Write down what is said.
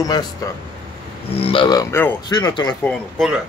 Mesta. Evo, svi na telefonu, pogledaj.